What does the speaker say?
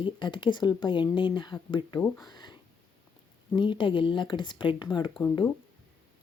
ಅದಕ್ಕೆ ಸ್ವಲ್ಪ ಎಣ್ಣೆಯನ್ನು ಹಾಕಿಬಿಟ್ಟು ನೀಟಾಗಿ ಎಲ್ಲ ಕಡೆ ಸ್ಪ್ರೆಡ್ ಮಾಡಿಕೊಂಡು.